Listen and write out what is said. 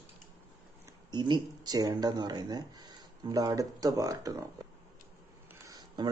ഇനി ചെയ്യേണ്ടതെന്ന് പറയുന്നത് നമ്മുടെ അടുത്ത പാർട്ട് നോക്കുക. നമ്മൾ.